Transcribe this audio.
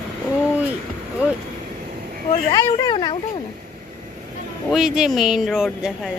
ওই ওই এই উঠাইও না, উঠাইও না, ওই যে মেইন রোড দেখা।